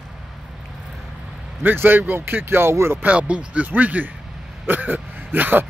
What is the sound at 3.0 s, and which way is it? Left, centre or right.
Speech, centre.